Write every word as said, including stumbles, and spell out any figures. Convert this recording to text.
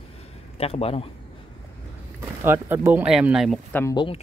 Cắt cái bể đâu. ét bốn em này một trăm bốn mươi.